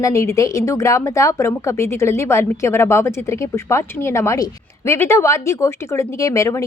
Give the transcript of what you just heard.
ನೀಡಿದೆ. ಇಂದು ಗ್ರಾಮದ ಪ್ರಮುಖ ಬೀದಿಗಳಲ್ಲಿ ವಾಲ್ಮೀಕಿಯವರ ಭಾವಚಿತ್ರಕ್ಕೆ ಪುಷ್ಪಾರ್ಚನೆಯನ್ನ ಮಾಡಿ ವಿವಿಧ ವಾದ್ಯಗೋಷ್ಠಿಗಳೊಂದಿಗೆ ಮೆರವಣಿಗೆ.